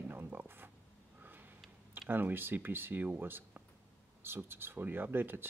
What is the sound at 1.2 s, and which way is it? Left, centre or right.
Sniff, right.